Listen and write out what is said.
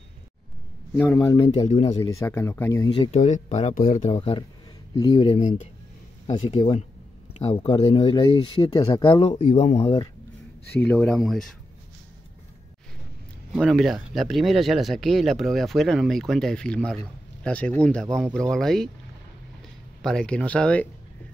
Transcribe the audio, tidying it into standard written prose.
Normalmente al Duna se le sacan los caños inyectores para poder trabajar libremente. Así que bueno, a buscar de nuevo la 17, a sacarlo y vamos a ver si logramos eso. Bueno, mirá, la primera ya la saqué, la probé afuera, no me di cuenta de filmarlo. La segunda, vamos a probarla ahí. Para el que no sabe,